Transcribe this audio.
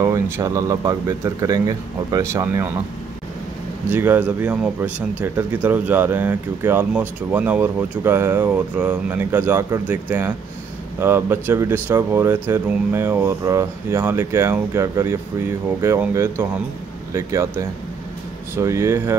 इंशाअल्लाह अल्लाह पाक बेहतर करेंगे और परेशान नहीं होना। जी गाइस, अभी हम ऑपरेशन थिएटर की तरफ जा रहे हैं क्योंकि ऑलमोस्ट 1 our हो चुका है और मैंने कहा जाकर देखते हैं। बच्चे भी डिस्टर्ब हो रहे थे रूम में और यहाँ लेके आया हूँ कि अगर ये फ्री हो गए होंगे तो हम लेके आते हैं। सो ये है।